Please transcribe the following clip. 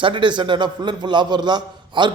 Saturday சண்டேனா full and full offer தான்.